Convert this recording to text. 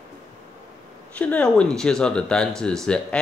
现在要为你介绍的单字是。